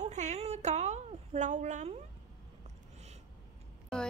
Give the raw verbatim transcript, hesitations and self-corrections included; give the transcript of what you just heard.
Tháng mới có, lâu lắm. Rồi.